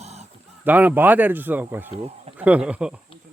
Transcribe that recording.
나는 마대를 주워 갖고 왔어.